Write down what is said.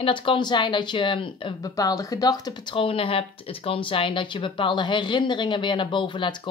En dat kan zijn dat je bepaalde gedachtenpatronen hebt. Het kan zijn dat je bepaalde herinneringen weer naar boven laat komen.